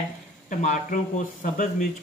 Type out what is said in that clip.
टमाटरों को, सब्ज़ मिर्च।